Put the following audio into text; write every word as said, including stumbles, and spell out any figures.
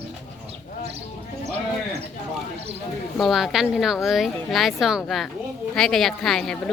บ่ว่ากันพี่น้องเอ้ยหลายซ่องก็ไผก็อยากถ่ายให้